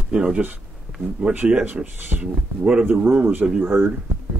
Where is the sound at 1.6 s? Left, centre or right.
Right.